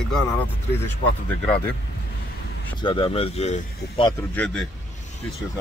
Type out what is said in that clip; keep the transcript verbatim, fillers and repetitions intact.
Egan arată treizeci și patru de grade. Și de a merge cu patru G D. Știți ce înseamnă?